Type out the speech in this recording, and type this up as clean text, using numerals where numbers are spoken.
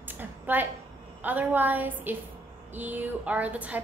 But otherwise, if you are the type